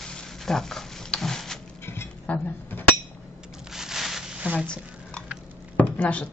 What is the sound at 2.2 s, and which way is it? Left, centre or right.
Speech, left.